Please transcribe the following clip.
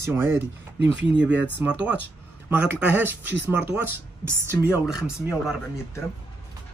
هادي اللي مفينيه بها هاد ال smartwatch ما غتلقاهاش في شي smartwatch ب 600 ولا 500 ولا 400 درهم.